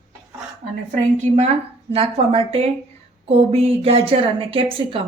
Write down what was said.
અને ફ્રેન્કીમાં નાખવા માટે કોબી, ગાજર અને કેપ્સિકમ.